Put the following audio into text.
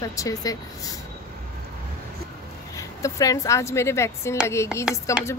अच्छे से। तो फ्रेंड्स आज मेरे वैक्सीन लगेगी जिसका मुझे।